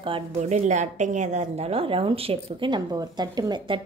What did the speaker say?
Cardboard இல்லை அட்டைங்க எதாக இருந்தாலும் ரவுண்ட் ஷேப்புக்கு நம்ம ஒரு தட்டு.